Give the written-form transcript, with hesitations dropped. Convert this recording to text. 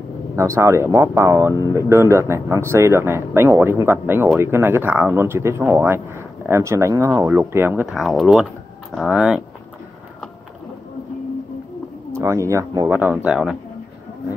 Làm sao để bóp vào đơn được này, lăng xê được này. Đánh ổ thì không cần, đánh ổ thì cái này cứ thả luôn trực tiếp xuống ổ ngay. Em chuyên đánh ổ lục thì em cứ thả ổ luôn. Đấy. Các bác nhìn chưa, mồi bắt đầu dẻo này. Đấy.